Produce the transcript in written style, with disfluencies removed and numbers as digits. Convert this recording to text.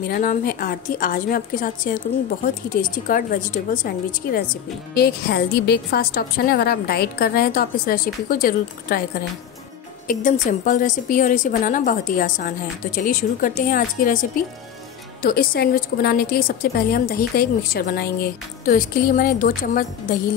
मेरा नाम है आरती। आज मैं आपके साथ शेयर करूँगी बहुत ही tasty curd vegetable sandwich की रेसिपी। ये एक healthy breakfast option है। अगर आप डाइट कर रहे हैं तो आप इस रेसिपी को ज़रूर ट्राई करें। एकदम सिंपल रेसिपी है और इसे बनाना बहुत ही आसान है। तो चलिए शुरू करते हैं आज की रेसिपी। तो इस सैंडविच को बनाने के लिए सबसे पहले हम दही का एक मिक्सचर बनाएंगे। तो इसके लिए मैंने 2 चम्मच दही।